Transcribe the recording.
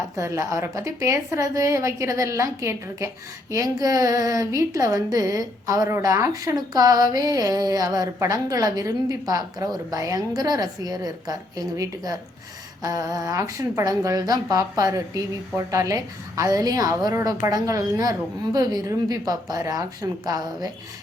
பார்த்ததில்ல. அவரை பற்றி பேசுகிறது வைக்கிறதெல்லாம் கேட்டிருக்கேன். எங்கள் வீட்டில் வந்து அவரோட ஆக்ஷனுக்காகவே அவர் படங்களை விரும்பி பார்க்குற ஒரு பயங்கர ரசிகர் இருக்கார் எங்கள் வீட்டுக்கார். ஆக்ஷன் படங்கள் தான் பார்ப்பார். டிவி போட்டாலே அதுலேயும் அவரோட படங்கள்னால் ரொம்ப விரும்பி பார்ப்பார் ஆக்ஷனுக்காகவே.